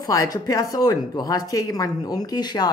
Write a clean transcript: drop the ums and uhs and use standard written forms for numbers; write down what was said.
Falsche Person. Du hast hier jemanden um dich, ja.